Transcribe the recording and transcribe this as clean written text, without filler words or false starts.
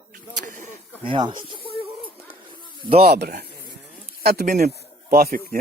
Ясно. Добре. А тобі не пофіг, ні?